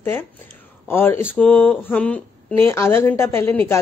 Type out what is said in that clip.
हैं। और इसको हमने आधा घंटा पहले निकाल।